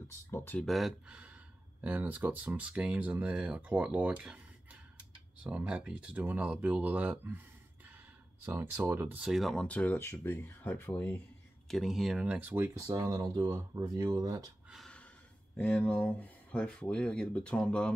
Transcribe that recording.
It's not too bad, and it's got some schemes in there I quite like, so I'm happy to do another build of that. So I'm excited to see that one too. That should be hopefully getting here in the next week or so, and then I'll do a review of that. And I'll hopefully I get a bit of time today.